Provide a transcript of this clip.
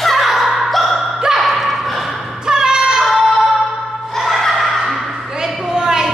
Go! Go! Good boy.